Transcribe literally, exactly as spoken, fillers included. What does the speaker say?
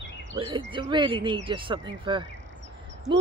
We really need just something for more.